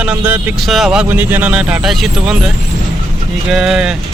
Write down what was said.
ನಂದು ಫಿಕ್ಸ್. ಅವಾಗ ಬಂದಿದ್ದೆ ನಾನು ಟಾಟಾ ಏಸ್ ತೊಗೊಂಡು. ಈಗ.